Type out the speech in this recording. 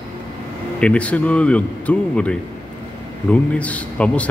En ese 9 de octubre, lunes, vamos